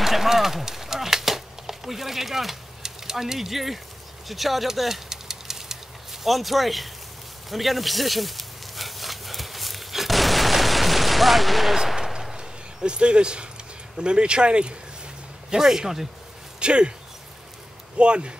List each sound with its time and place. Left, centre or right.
0.0 s a sound: centre
3.3 s speech: centre
5.1 s engine: centre
6.2 s speech: centre
7.4 s a sound: centre
11.7 s machine gun: centre
12.4 s a sound: right
13.9 s speech: right
15.5 s speech: centre
16.5 s speech: right
17.9 s speech: right